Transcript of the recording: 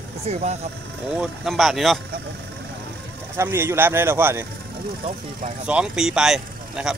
ซื้อมาครับ โอ้ นำบ้านนี่เนาะ ครับผม ซ้ำนี่อายุหลายปานใดแล้วพ่อนี่ อายุ 2 ปีไปครับ 2 ปีไปนะครับ